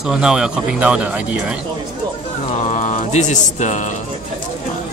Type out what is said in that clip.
So now we are copying down the ID, right? This is the